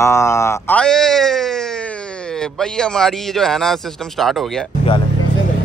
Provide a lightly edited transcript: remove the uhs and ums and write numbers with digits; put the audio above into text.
आए भाई हमारी जो है ना सिस्टम स्टार्ट हो गया। क्या है?